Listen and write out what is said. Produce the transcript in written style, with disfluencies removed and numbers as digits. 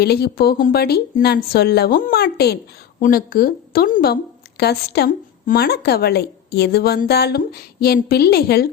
விலகி போகும்படி நான் சொல்லவும் மாட்டேன். உனக்கு துன்பம், கஷ்டம், மனக்கவலை எது வந்தாலும் என் பிள்ளைகள்.